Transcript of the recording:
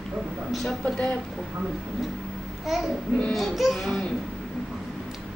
شابة ده.